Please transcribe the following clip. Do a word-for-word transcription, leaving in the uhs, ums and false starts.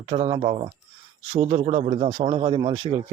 விட்டுட தான் பார்க்கணும். சூதர் கூட அப்படி தான். சௌனகாதி மகர்ஷிகள்.